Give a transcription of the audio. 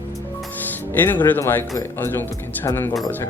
얘는 그래도 마이크 어느 정도 괜찮은 걸로 제가.